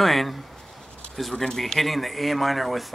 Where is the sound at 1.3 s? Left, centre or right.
Centre.